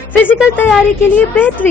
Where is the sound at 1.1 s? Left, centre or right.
Left.